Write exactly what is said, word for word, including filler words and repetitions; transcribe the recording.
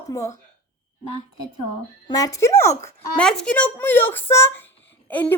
Mu? Mert Eto. Mert Günok. Mert Günok mu yoksa elli